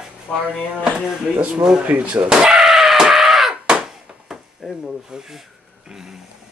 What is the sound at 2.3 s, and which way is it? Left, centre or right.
Speech, right.